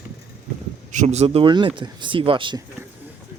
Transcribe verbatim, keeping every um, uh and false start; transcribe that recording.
Щоб задовольнити всі ваші.